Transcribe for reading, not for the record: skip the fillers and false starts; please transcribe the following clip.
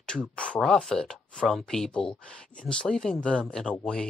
to profit from people, enslaving them in a way